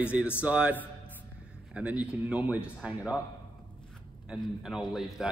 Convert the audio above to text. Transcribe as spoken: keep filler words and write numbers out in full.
Either side, and then you can normally just hang it up, and, and I'll leave that.